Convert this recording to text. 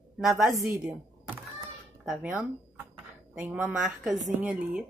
na vasilha. Tá vendo? Tem uma marcazinha ali.